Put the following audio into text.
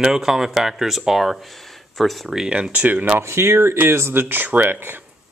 No common factors are for 3 and 2. Now here is the trick.